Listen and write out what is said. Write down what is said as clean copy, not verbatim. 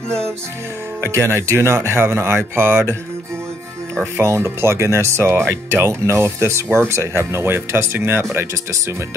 Again, I do not have an iPod or phone to plug in there, so I don't know if this works. I have no way of testing that, but I just assume it